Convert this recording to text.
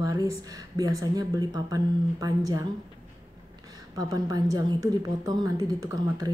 Waris biasanya beli papan panjang. Papan panjang itu dipotong nanti di tukang material.